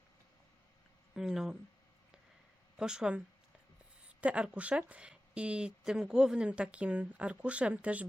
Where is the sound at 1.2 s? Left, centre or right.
Centre.